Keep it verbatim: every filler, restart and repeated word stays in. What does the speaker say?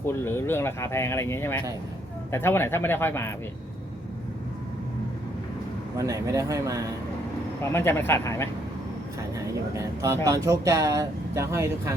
คุณหรือเรื่องราคาแพงอะไรอย่างเงี้ยใช่ไหม ใช่ครับ แต่ถ้าวันไหนถ้าไม่ได้ห้อยมาพี่ วันไหนไม่ได้ห้อยมา ความมั่นใจมันขาดหายไหม ขาดหายอยู่เหมือนกันตอนตอนชกจะจะห้อยทุกครั้ง